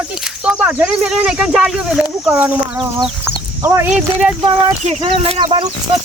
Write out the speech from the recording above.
તો બાજરી મેલે ને એક જાળીઓ મેલે, શું કરવાનું મારે હવે? હવે એક બે બે જ ઠેસરે લઈને આવવાનું તો.